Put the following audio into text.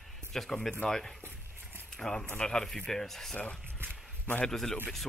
Just got midnight, and I'd had a few beers, so my head was a little bit sore.